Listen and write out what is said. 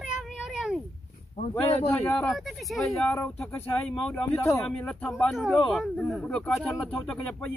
اوئے یار، اوئے یار، اتھاں کشا ہئی، میں اݙو آمدا پیا ہمی، لتھاں ٻانہوں ݙو۔ اݙو کاچھا لتھا، اتھاں کشا پئی۔